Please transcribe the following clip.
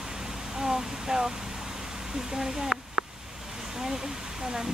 Oh, he fell. He's going again. He's going again. No, no.